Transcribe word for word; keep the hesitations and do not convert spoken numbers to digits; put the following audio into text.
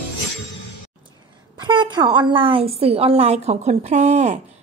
แพร่ข่าวออนไลน์ สื่อออนไลน์ของคนแพร่